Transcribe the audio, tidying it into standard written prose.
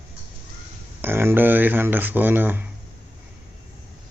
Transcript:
And wife and phone.